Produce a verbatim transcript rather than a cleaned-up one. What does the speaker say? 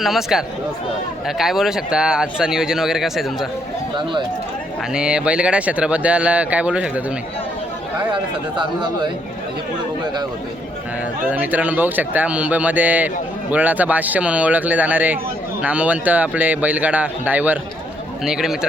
नमस्कार. नमस्कार. अ, काय बोलू शकता, आजचं नियोजन वगैरे कसं आहे तुमचं? चांगलं आहे. आणि बैलगाडा क्षेत्राबद्दल काय बोलू शकता तुम्ही? काय, आता सध्या चांगलं चालू आहे, त्याच्या पुढे बघूया काय होते. अ, तर मित्रांनो, बघू शकता, मुंबईमध्ये गुरळाचा बादशाह म्हणून ओळखले जाणारे नामवंत आपले बैलगाडा ड्रायव्हर आणि इकडे मित्र.